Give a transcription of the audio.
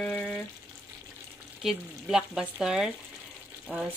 Kid Blockbuster.